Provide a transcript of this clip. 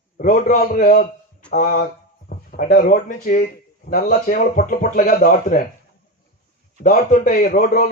Road roller అంటే road నుంచి నల్ల చీమలు పుట్ల పుట్లగా దాటుతున్నాయి. దాటుతుంటే రోడ్ రోలర్.